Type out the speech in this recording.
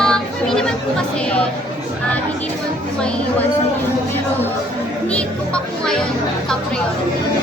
For me naman po kasi, hindi naman po maiiwasan yun. Pero hindi ko pa po ngayon top priority.